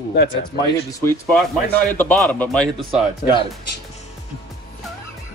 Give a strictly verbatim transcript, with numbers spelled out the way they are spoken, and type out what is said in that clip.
That's That's might hit the sweet spot. Might not hit the bottom, but might hit the sides. Got it.